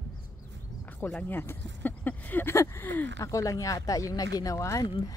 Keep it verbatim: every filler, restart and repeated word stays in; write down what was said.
Ako lang yata. Ako lang yata yung naginawan.